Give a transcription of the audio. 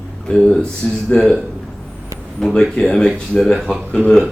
Siz de buradaki emekçilere hakkını